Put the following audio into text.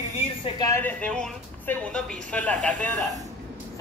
Inscribirse cae desde un segundo piso en la catedral.